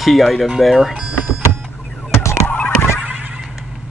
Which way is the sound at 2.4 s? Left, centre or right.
Left.